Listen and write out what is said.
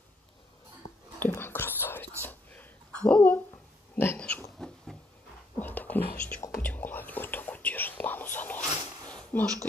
Ты моя красавица. Лола, дай ножку. Вот так ножечку будем гладить. Вот так вот держит маму за ножку. Ножка.